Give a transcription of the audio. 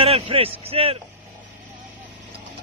الفريسك سير.